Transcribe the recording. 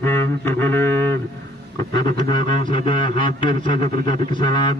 Tergulir kepada penyokong saja, hampir saja terjadi kesalahan.